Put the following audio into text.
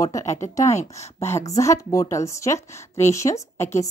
Water at a time. بہٕ ہٮ۪کہٕ 200 بوٹلٕز چٮ۪تھ ترٛیشہِ ہٕنٛز اَکے۔